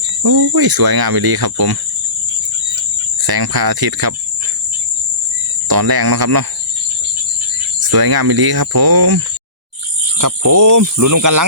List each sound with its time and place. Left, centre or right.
0.2 s cricket: right
3.2 s cricket: right
5.6 s cricket: right
7.9 s cricket: right
10.2 s speech: right